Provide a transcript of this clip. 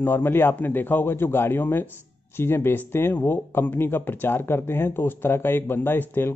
Normally आपने देखा होगा जो गाड़ियों में चीज़ें बेचते हैं वो कंपनी का प्रचार करते हैं, तो उस तरह का एक बंदा इस तेल।